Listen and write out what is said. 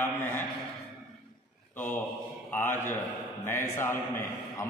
में है। तो आज नए साल में हम।